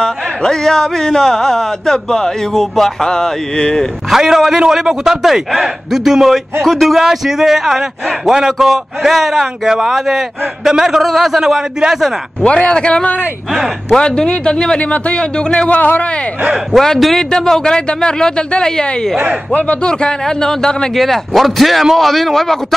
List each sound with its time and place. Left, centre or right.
0.0 s speech: centre
3.1 s speech: centre
4.1 s a man's voice: centre
6.6 s speech: centre
7.0 s a man's voice: centre
11.1 s speech: centre
11.4 s a man's voice: centre
12.4 s a man's voice: left
14.8 s a man's voice: left
15.7 s speech: left
17.2 s a man's voice: centre
20.9 s speech: centre